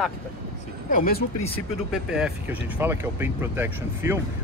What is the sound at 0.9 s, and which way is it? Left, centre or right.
Speech, left.